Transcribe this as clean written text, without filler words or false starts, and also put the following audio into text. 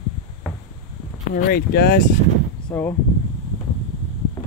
All right, guys, so.